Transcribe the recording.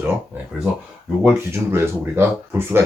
네, 그래서 요걸 기준으로 해서 우리가 볼 수가.